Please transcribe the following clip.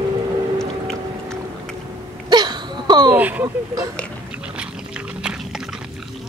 Oh.